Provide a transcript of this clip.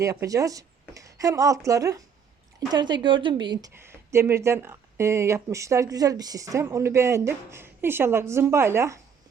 Yapacağız. Hem altları internette gördüm, bir demirden yapmışlar. Güzel bir sistem. Onu beğendim. İnşallah zımbayla.